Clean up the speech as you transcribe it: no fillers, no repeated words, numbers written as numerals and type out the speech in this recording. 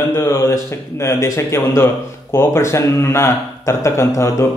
ಒಂದು ದೇಶಕ್ಕೆ ಒಂದು ಕೋಆಪರೇಷನ್ನ ತರ್ತಕ್ಕಂತಹದ್ದು.